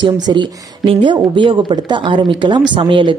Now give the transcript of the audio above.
சரி, நீங்க உபயோகப்படுத்த ஆரம்பிக்கலாம் சமையலுக்கு.